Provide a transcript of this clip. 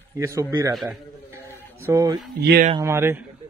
ये शुभ भी रहता है। सो ये है हमारे।